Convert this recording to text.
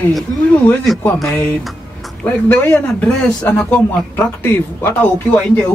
Huyu huwezi kuwa maid. Like the way ana dress anakuwa more attractive hata ukiwa nje.